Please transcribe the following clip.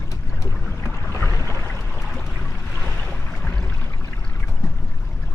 (no speech)